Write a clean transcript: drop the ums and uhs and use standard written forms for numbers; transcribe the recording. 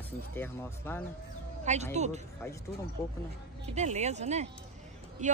Assim, de terra nossa lá, né? Faz de tudo? Faz de tudo um pouco, né? Que beleza, né? E